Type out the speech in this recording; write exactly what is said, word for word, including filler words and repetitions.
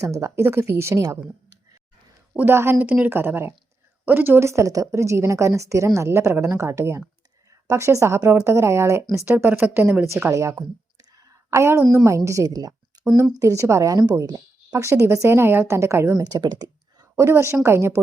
സത്യസന്ധത ഇതൊക്കെ ഭീഷണിയാകുന്നു. ഉദാഹരണത്തിനൊരു കഥ പറയാം. ഒരു ജോലി സ്ഥലത്ത് ഒരു ജീവനക്കാരൻ സ്ഥിരം നല്ല പ്രകടനം കാട്ടുകയാണ്. പക്ഷേ സഹപ്രവർത്തകർ അയാളെ മിസ്റ്റർ പെർഫെക്റ്റ് എന്ന് വിളിച്ച് കളിയാക്കുന്നു. അയാൾ ഒന്നും മൈൻഡ് ചെയ്തില്ല, ഒന്നും തിരിച്ചു പറയാനും പോയില്ല. പക്ഷെ ദിവസേന അയാൾ തന്റെ കഴിവ് മെച്ചപ്പെടുത്തി. ഒരു വർഷം കഴിഞ്ഞപ്പോൾ.